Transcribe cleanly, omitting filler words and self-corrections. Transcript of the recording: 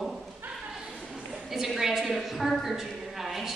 Is a graduate of Parker Junior High.